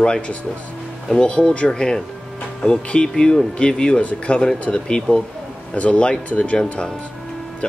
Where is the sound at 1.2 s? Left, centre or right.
Left.